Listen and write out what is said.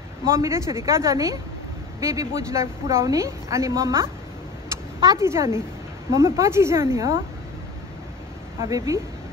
Mummy र छोरी कहाँ जाने? बेबी बोजूलाई पुऱ्याउने अनि मम्मा पार्टी जाने, मम्मा पार्टी जाने हो। बेबी।